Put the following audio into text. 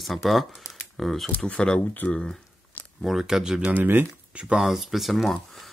Sympa. Surtout Fallout, bon, le 4 j'ai bien aimé. Je suis pas spécialement